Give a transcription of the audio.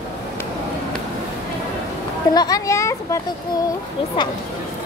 Delokan ya sepatuku rusak.